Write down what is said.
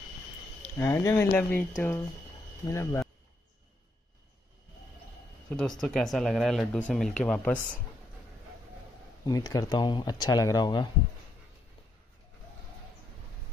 आजा मिला बेटो, मिला। तो दोस्तों कैसा लग रहा है लड्डू से मिलके वापस? उम्मीद करता हूँ अच्छा लग रहा होगा।